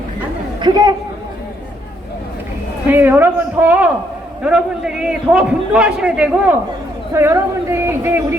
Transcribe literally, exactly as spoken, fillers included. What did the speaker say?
그게 네, 여러분 더 여러분들이 더 분노하셔야 되고 더 여러분들이 이제 우리.